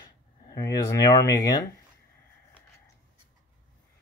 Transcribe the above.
Here he is in the army again.